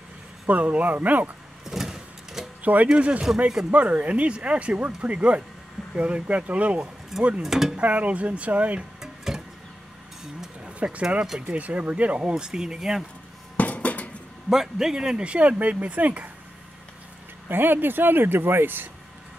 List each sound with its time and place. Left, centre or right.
0.5 s speech: right
1.7 s vehicle: centre
2.6 s speech: right
7.1 s speech: centre
7.7 s speech: right
9.0 s music: centre
10.6 s speech: right
11.5 s speech: right; by 13.0 s centre
13.6 s a sound: left
14.5 s speech: centre; by 16.3 s right
17.5 s speech: right